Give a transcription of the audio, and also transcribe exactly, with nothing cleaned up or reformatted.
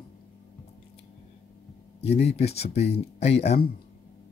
You need this to be in A M.